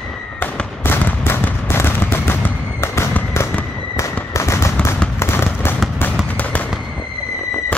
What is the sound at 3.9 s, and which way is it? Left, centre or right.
Fireworks, left.